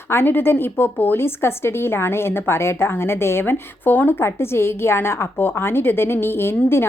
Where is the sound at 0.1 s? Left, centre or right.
Left.